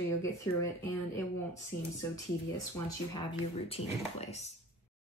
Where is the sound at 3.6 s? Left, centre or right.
Centre.